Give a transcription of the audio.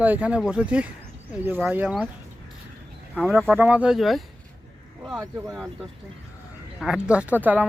এখানে বসেছি, এই যে ভাই আমার। আমরা কটা মাছ হয়েছে ভাই? ও আছে 8-10টা। 8-10টা চারা।